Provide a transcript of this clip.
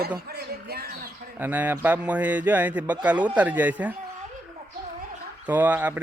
અને પાપ મોહી જો અહીંથી બકાલ ઉતારી જાય છે. તો આપણે.